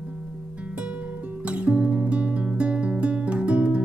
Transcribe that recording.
(no speech)